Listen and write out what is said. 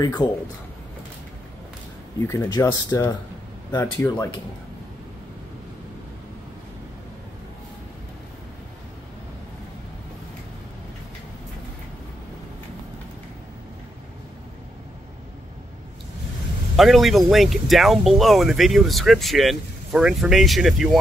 Cold. You can adjust that to your liking. I'm going to leave a link down below in the video description for information if you want.